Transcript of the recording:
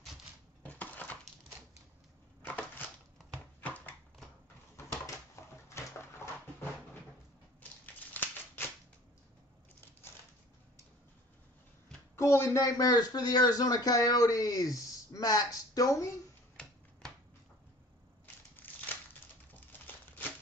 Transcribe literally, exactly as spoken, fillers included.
Goalie Nightmares for the Arizona Coyotes, Max Domi.